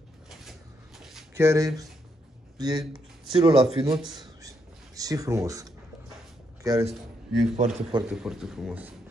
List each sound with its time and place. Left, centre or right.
0.3 s a sound: centre
2.5 s a man's voice: centre
7.5 s a man's voice: right
8.1 s speech: centre